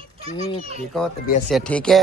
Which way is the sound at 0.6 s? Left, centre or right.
Right.